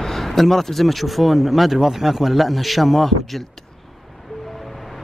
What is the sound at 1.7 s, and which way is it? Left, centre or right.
Speech, centre.